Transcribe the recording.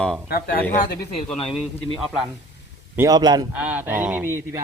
ครับแต่ R15 จะพิเศษกว่าหน่อยนึงคือจะมี off run มี off run แต่อันนี้ไม่มี TBR.